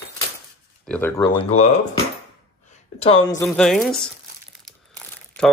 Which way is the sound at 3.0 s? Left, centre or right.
Centre.